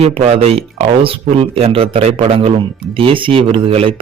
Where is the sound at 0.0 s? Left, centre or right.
Right.